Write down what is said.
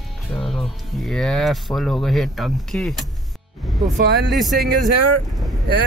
चलो ये फुल हो गई है टंकी। तो finally Singh is here.